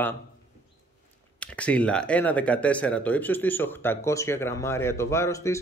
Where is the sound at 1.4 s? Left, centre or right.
Centre.